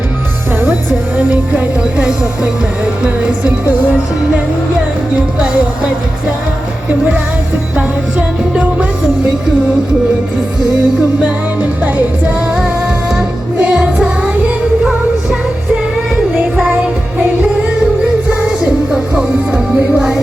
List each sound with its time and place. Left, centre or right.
1.1 s speech: right
5.4 s speech: centre
11.2 s music: right
12.5 s music: centre
18.4 s music: centre